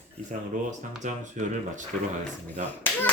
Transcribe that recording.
이상으로 상장 수여를 마치도록 하겠습니다.